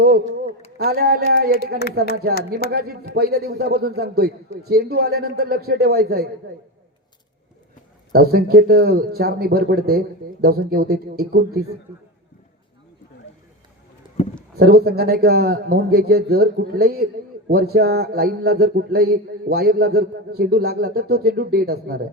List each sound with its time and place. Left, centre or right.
0.9 s a man's voice: right
8.1 s a man's voice: right
14.5 s a man's voice: right